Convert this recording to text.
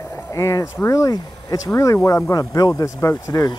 And it's really what I'm going to build this boat to do.